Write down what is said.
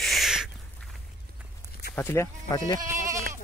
पाचल्या पाचल्या.